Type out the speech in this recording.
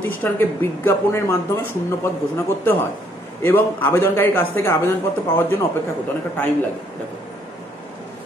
প্রতিষ্ঠানকে বিজ্ঞাপনের মাধ্যমে শূন্যপদ ঘোষণা করতে হয় এবং আবেদনকারীর কাছ থেকে আবেদনপত্র পাওয়ার জন্য অপেক্ষা করতে অনেকটা টাইম লাগে। দেখো।